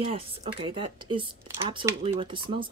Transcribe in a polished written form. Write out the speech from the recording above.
Yes, okay, that is absolutely what this smells